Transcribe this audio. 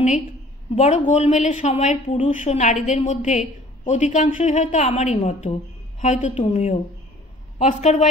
বড় গোলমেলে সময়ের পুরুষ ও নারীদের মধ্যে অধিকাংশই হয়তো আমারই মতো, হয়তো তুমিও। অস্কার।